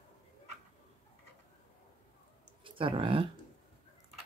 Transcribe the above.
Вторая.